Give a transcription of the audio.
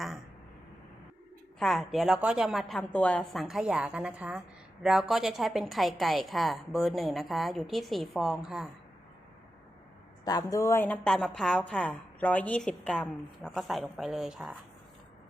ค่ะ เดี๋ยวเราก็จะมาทำตัวสังขยากันนะคะ เราก็จะใช้เป็นไข่ไก่ค่ะ เบอร์1นะคะ อยู่ที่4ฟองค่ะ ตามด้วยน้ำตาลมะพร้าวค่ะ120 กรัม แล้วก็ใส่ลงไปเลยค่ะ